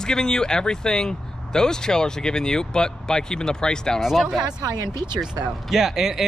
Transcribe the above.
Giving you everything those trailers are giving you, but by keeping the price down. I love that. Still has high-end features though. Yeah, and